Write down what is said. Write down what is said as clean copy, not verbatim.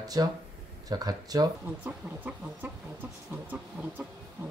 같죠? 자, 같죠? 왼쪽, 오른쪽, 왼쪽, 오른쪽, 왼쪽, 오른쪽.